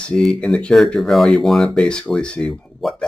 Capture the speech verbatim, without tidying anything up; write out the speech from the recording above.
See, in the character value, you want to basically see what that